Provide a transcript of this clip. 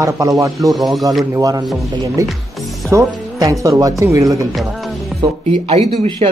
అలవాట్లు, రోగాలు నివారణలో ఉంటాయండి. So thanks for watching. వీడియోలోకి వెళ్ళిపోదాం. సో ఈ 5 విషయాలు.